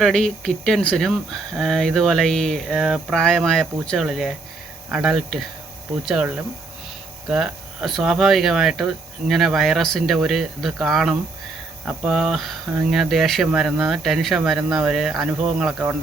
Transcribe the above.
Already കിറ്റൻസിനും ഇതുപോലെ ഈ പ്രായമായ പൂച്ചകളിലെ അഡൽട്ട് പൂച്ചകളിലും ഒക്കെ സ്വാഭാവികമായിട്ട് ഇങ്ങനെ വൈറസിൻ്റെ ഒരു ഇത് കാണും. അപ്പോൾ ഇങ്ങനെ ദേഷ്യം വരുന്ന, ടെൻഷൻ വരുന്ന ഒരു അനുഭവങ്ങളൊക്കെ.